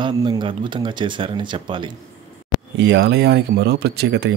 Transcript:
అందంగా అద్భుతంగా చేశారని చెప్పాలి. ఈ ఆలయానికి మరో ప్రత్యేకత.